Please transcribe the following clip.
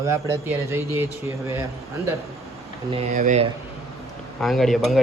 હવે આપણે અત્યારે જઈ જઈએ છીએ હવે અંદર અને હવે આંગળીઓ બંગડીઓ.